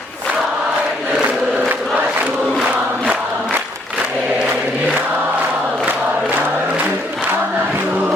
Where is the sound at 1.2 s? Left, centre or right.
Right.